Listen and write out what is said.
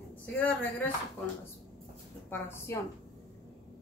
Enseguida regreso con la preparación.